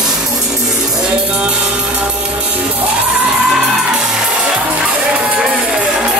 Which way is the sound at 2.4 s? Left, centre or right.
Right.